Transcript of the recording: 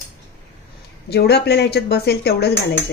जेवढं आपल्याला ह्याच्यात बसेल तेवढंच घालायचं.